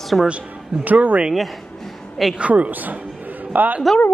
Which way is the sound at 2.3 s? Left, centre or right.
Right.